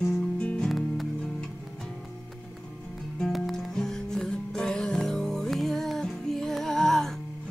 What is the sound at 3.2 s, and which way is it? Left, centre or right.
Music, centre.